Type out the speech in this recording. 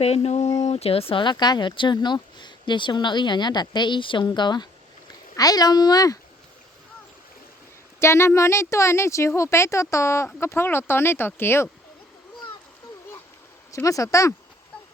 Peb hnub ces xov laj kab xyov tsawg hnub, ces xyoo no wb yuav nyob nram teb ib xyoos nkaus. Aib los mus. Cas nag hmo nej tuaj nej tsis hu peb tuaj tos, koj phaub los tos nej tom kev. Tsis muaj xov tooj.